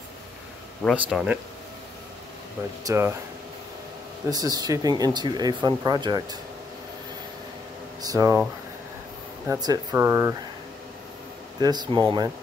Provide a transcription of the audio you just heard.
Rust on it. But this is shaping into a fun project. So that's it for this moment.